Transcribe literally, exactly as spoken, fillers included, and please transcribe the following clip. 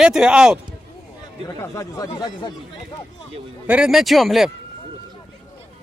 Битві аут. Игрока сзади, сзади, сзади, сзади. Перед м'ячом, Глеб.